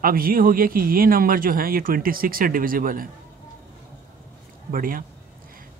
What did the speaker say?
अब ये हो गया कि ये नंबर जो है ये 26 से डिविजिबल है, बढ़िया।